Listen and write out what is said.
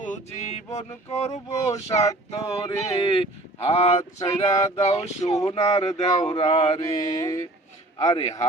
জীবন করব স্বার্থ রে, হাত ছাইরা দাও সোনার দেওরা রে। আরে।